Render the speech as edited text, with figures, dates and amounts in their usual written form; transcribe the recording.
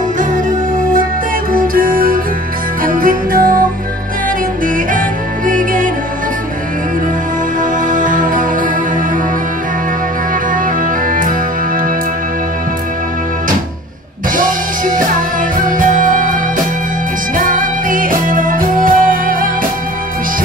Matter what they will do, and we know that in the end we gain our freedom. Don't you cry, my love, it's not the end of the world.